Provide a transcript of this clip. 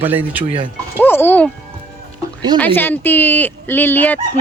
Balay ni Chuyan. Oo. Ay, si Auntie Liliet.